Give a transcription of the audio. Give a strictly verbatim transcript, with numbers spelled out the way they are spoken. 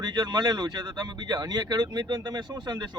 Result મળેલું છે, તો તમે બીજા અન્ય ખેડૂત મિત્રોને તમે શું સંદેશો?